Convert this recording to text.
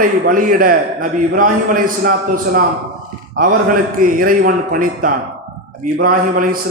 பலியிட நபி இப்ராஹிம் அலைஹிஸ்ஸலாத்து வஸலாம் அவர்களுக்கு இறைவன் பணித்தான். நபி இப்ராஹிம் அலைஹிஸ்ஸலாம்.